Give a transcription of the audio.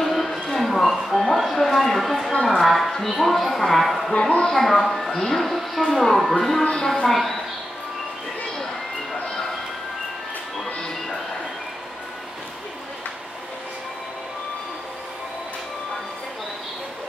席券をお持ちでないお客様は2号車から5号車の自由席車両をご利用ください。列車が通過します。ご注意ください。